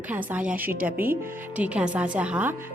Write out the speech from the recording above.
ခံစားရရှိတတ်ပြီးဒီခံစားချက်ဟာ